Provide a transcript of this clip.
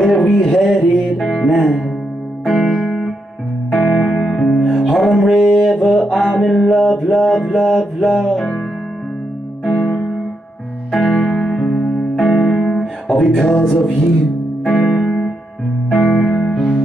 Where we headed now? Harlem River, I'm in love, love, love, love. All because of you.